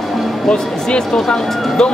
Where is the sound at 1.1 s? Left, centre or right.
Left.